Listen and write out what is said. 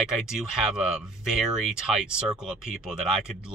I do have a very tight circle of people that I could